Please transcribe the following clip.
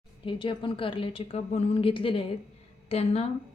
हे जे आपण कारल्याचे काप बनवून घेतलेले आहेत त्यांना.